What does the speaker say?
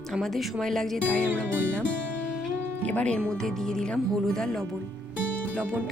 আমাদের সময় লাগছে তাই আমরা বললাম। এবার এর মধ্যে দিয়ে দিলাম হলুদ আর লবণ। লবণটা।